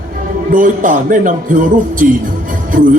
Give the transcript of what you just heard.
โดยต่างได้นำเทวรูปจีนหรือ